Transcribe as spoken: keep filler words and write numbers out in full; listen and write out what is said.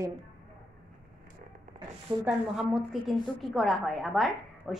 সুলতান মোহাম্মদকে কিন্তু কি করা হয় আবার ওই।